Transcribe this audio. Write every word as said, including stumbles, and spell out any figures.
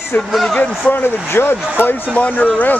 When you get in front of a judge, place him under arrest.